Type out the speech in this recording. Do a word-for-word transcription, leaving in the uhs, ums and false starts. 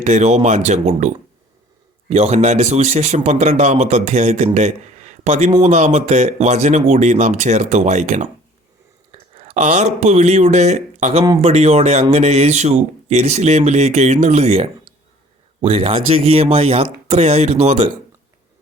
രോമാഞ്ചം കൊണ്ടു. യോഹന്നാന്റെ സുവിശേഷം പന്ത്രണ്ടാമത്തെ അധ്യായത്തിന്റെ പതിമൂന്നാമത്തെ വചനം കൂടി നാം ചേർത്ത് വായിക്കണം. ആർപ്പ് വിളിയുടെ അകമ്പടിയോടെ അങ്ങനെ യേശു യെരുശലേമിലേക്ക് എഴുന്നള്ളുകയാണ്. ഒരു രാജകീയമായ യാത്രയായിരുന്നു അത്.